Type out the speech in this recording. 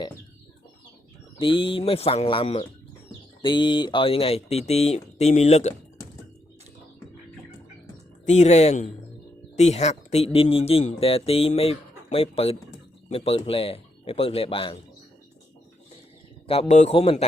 ตีไม่ฝังลำอะ ตีเอายังไง ตีไม่ลึกอะ ตีแรง ตีหัก ตีดินจริงๆ แต่ตีไม่เปิดแผล ไม่เปิดแผลบาง ก็เบอร์คมมัน